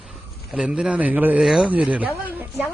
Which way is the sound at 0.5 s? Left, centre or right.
Centre.